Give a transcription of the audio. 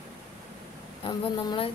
അപ്പം നമ്മൾ